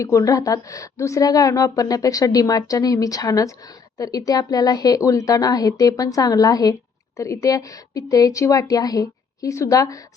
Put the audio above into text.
टिकून राहतात. दुसऱ्या गाळण वापरण्यापेक्षा डीमार्टच्या नेहमी छानच. तर इथे आपल्याला हे उलथान आहे, ते पण चांगलं आहे. तर इथे पितळेची वाटी आहे, ही सुद्धा.